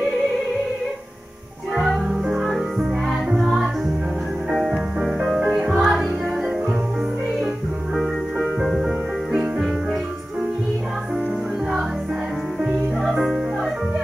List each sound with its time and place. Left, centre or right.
1.8 s music: centre
7.9 s music: centre
13.0 s music: centre